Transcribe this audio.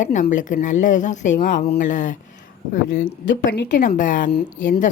நம்மளுக்கு நல்லது தான் செய்வோம். அவங்கள இது பண்ணிவிட்டு நம்ம எந்த.